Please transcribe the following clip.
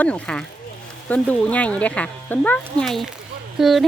นค่ะ ต้นดูใหญ่เด้อค่ะ ต้นบักใหญ่คือ